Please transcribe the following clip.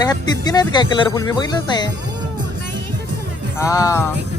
ह्यात तीन तीन आहेत काय कलरफुल? मी बघितलंच नाही. हा.